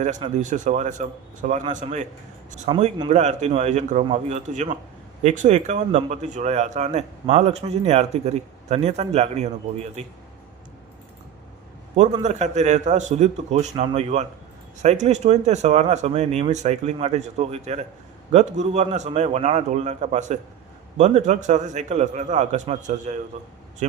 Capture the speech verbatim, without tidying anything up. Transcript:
ધનતેરસના દિવસે સવારે સવારના સમયે સામૂહિક મંગળા આરતીનું આયોજન કરવામાં આવ્યું હતું, જેમાં એકસો એકાવન દંપતી જોડાયા હતા અને મહાલક્ષ્મીજીની આરતી કરી ધન્યતાની લાગણી અનુભવી હતી. પોરબંદર ખાતે રહેતા સુદીપ્ત ઘોષ નામનો યુવાન સાયકલિસ્ટ હોય તે સવારના સમયે નિયમિત સાયકલિંગ માટે જતો હોય ત્યારે ગત ગુરુવારના સમયે વનાણા ટોલનાકા પાસે બંધ ટ્રક સાથે સાયકલ અથડાતા અકસ્માત સર્જાયો હતો. જેમાં.